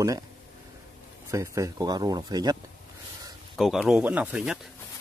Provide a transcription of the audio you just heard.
Đấy. Phê phê, câu cá rô là phê nhất. Câu cá rô vẫn là phê nhất.